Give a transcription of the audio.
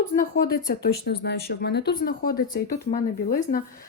Знаходиться, точно знаю, що в мене тут знаходиться, і тут в мене білизна.